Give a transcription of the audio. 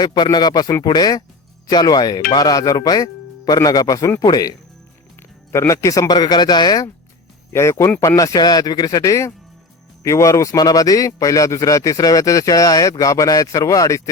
पर नगापासून पुढे चालू आहे. 12,000 रुपये पर नगापासून पुढे. तर नक्की संपर्क करायचा आहे. या एकूण 50 शेळ्या आहेत विक्रीसाठी. प्युअर उस्मानाबादी, पहिल्या, दुसऱ्या, तिसऱ्या वेताच्या शेळ्या आहेत. गाभण आहेत सर्व, 2.5 ते.